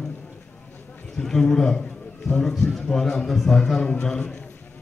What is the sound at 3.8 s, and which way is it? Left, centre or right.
Speech, left.